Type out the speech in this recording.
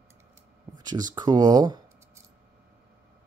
which is cool.